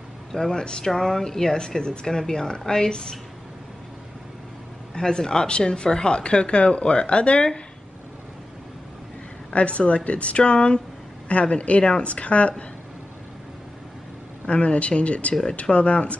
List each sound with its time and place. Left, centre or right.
0.3 s speech: centre
4.9 s speech: centre
9.5 s speech: left
14.4 s speech: left